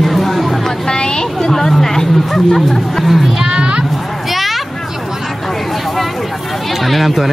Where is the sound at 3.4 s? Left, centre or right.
Right.